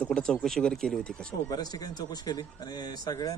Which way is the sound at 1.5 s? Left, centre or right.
Left.